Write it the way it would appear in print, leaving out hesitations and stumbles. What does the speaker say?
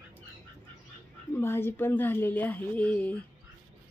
भाजी पण झालेली आहे.